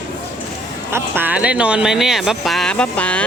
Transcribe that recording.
ป้าป๋าได้นอนไหมเนี่ยป้าป๋าป้าป๋า